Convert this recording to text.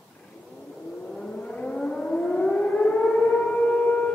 (no speech)